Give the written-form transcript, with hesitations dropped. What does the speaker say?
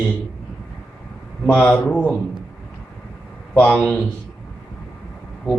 มาร่วม ฟัง ครู